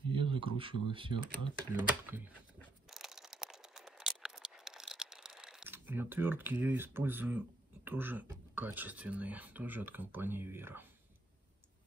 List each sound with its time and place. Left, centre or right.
0.1 s speech: centre
2.0 s speech: centre
2.6 s a sound: centre